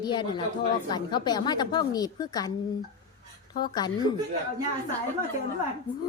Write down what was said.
เดียนั่นล่ะท่อกัน เขาไปเอามาแตะพ้องหนีบคือกันท่อกัน เอาหญ้าสายมาเถินว่า